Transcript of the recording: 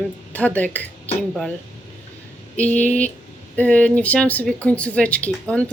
Tadek gimbal. I nie wzięłam sobie końcóweczki. On